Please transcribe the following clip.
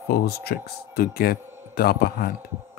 foes' tricks to get the upper hand.